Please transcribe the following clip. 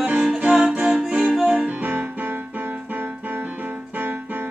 I got the beaver.